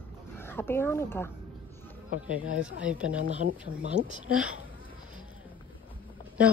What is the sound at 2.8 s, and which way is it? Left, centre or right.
Speech, centre.